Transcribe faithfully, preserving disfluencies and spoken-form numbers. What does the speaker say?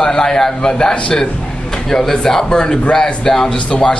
Like, but that shit, yo, listen, I burned the grass down just to watch.